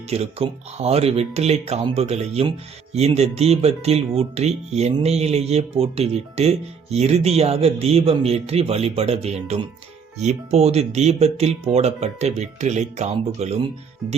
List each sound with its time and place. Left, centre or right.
0.1 s speech: right